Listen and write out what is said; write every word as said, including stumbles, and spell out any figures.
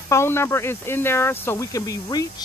Phone number is in there so we can be reached.